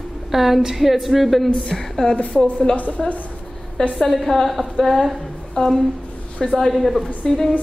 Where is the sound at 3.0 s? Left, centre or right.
Centre.